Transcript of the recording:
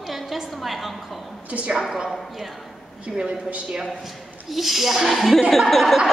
Yeah, just my uncle. Just your uncle? Yeah. He really pushed you. Yeah.